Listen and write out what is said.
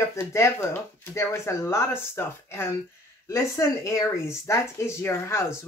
Of the devil, there was a lot of stuff. And listen, Aries, that is your house.